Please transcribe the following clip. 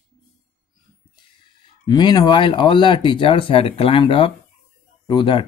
Meanwhile, all the teachers had climbed up to the